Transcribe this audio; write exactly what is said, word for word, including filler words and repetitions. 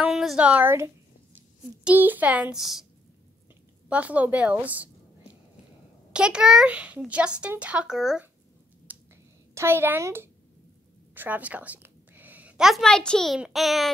Lazard. Defense, Buffalo Bills. Kicker, Justin Tucker. Tight end, Travis Kelce. That's my team, and